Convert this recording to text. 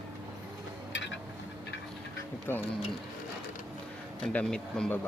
Ito ang damit pambabae.